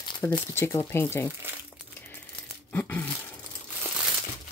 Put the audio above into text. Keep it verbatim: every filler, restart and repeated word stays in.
for this particular painting.